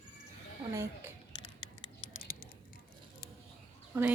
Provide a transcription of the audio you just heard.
অনেক। অনেক।